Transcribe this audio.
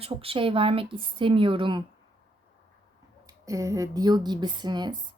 Çok şey vermek istemiyorum diyor gibisiniz.